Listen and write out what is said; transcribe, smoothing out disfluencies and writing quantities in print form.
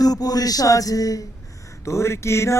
দুপুর সাঝে তোর কিনা।